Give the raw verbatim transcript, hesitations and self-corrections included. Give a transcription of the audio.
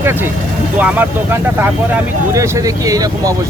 ঠিক আছে, তো আমার দোকানটা তারপরে আমি ঘুরে এসে দেখি এইরকম অবস্থা।